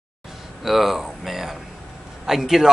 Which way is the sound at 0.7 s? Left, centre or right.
Centre.